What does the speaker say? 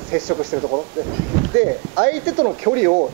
接触してるところで、相手との距離を。